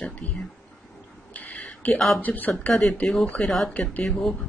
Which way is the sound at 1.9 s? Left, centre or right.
Centre.